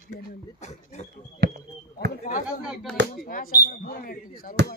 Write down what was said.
Smash.